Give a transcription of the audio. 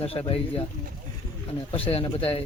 સાહેબ આવી ગયા અને પછી એને બધા.